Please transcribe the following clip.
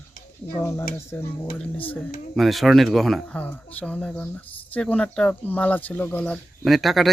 গহনা নিছে, বউয়ের নিছে। মানে স্বর্ণের গহনা? হ্যাঁ, স্বর্ণের গহনা, যে কোনো একটা মালা ছিল গলার। মানে টাকাটা।